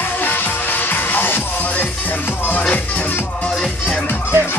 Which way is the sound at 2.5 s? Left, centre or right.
Left.